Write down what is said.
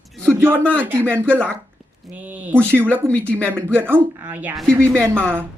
สุดยอดมาก G-Man เพื่อนรัก นี่ กูชิลแล้วกูมี G-Man เป็นเพื่อน เอ้า เอาอย่านะ TV Man มา